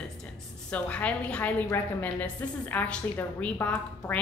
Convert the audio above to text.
So highly, highly recommend this. This is actually the Reebok brand.